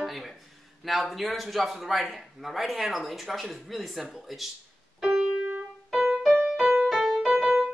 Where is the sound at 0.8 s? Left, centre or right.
Centre.